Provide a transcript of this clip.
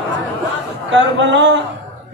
Karbala.